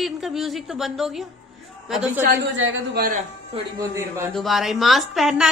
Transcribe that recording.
इनका म्यूजिक तो बंद हो गया। मैं तो चालू हो जाएगा दोबारा थोड़ी बहुत देर बाद। दोबारा ही मास्क पहनना।